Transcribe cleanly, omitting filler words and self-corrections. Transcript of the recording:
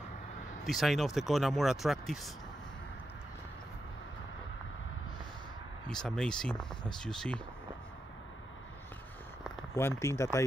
Design of the Kona more attractive. It's amazing, as you see. One thing that I